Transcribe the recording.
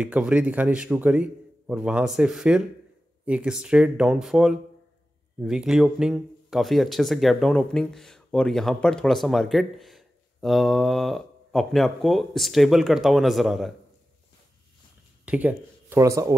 Recovery दिखानी शुरू करी और वहाँ से फिर एक straight downfall, weekly opening काफ़ी अच्छे से gap down opening, और यहाँ पर थोड़ा सा मार्केट अपने आप को स्टेबल करता हुआ नज़र आ रहा है। ठीक है, थोड़ा सा।